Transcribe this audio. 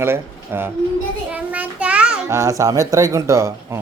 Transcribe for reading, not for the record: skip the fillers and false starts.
ആ സമയം എത്ര ആയിക്കും കേട്ടോ.